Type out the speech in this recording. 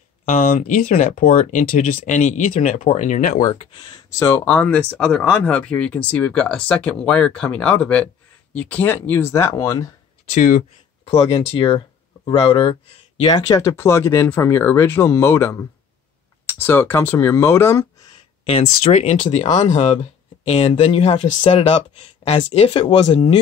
Ethernet port into just any Ethernet port in your network. So on this other OnHub here, you can see we've got a second wire coming out of it. You can't use that one to plug into your router. You actually have to plug it in from your original modem. So it comes from your modem and straight into the OnHub, and then you have to set it up as if it was a new